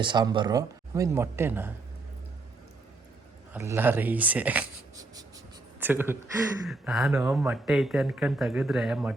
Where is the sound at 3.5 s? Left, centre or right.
Centre.